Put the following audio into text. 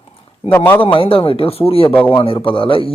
இந்த மாதம் 5ஆம் வீட்டில் சூரிய பகவான் இருப்பதால்